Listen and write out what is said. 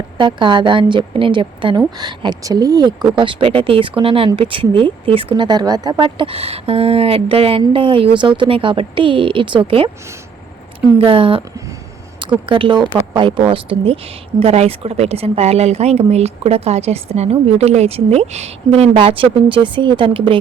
వర్తా కాదా అని చెప్పి నేను చెప్తాను. యాక్చువల్లీ ఎక్కువ కాస్ట్ పెట్టే తీసుకున్నాను అనిపించింది తీసుకున్న తర్వాత, but at the end use అవుతున్నాయి కాబట్టి it's okay. ఇంకా కుక్కర్లో పప్పు అయిపో వస్తుంది. ఇంకా రైస్ కూడా పెట్టేసాను ప్యారలల్గా. ఇంకా మిల్క్ కూడా కాచేస్తున్నాను. బ్యూటీ లేచింది. ఇంకా నేను బ్యాచ్ చేపించేసి తనకి.